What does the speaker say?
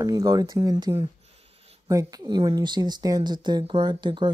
You go to T&T, like when you see the stands at the grocery.